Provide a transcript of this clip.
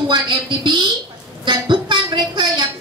1MDB dan bukan mereka yang